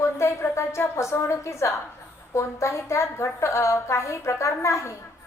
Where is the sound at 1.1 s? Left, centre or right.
Left.